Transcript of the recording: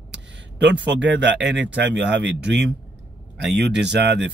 Don't forget that anytime you have a dream and you desire the